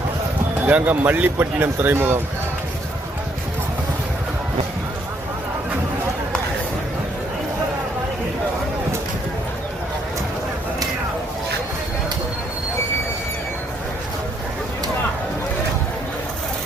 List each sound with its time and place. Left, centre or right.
0.7 s a man's voice: right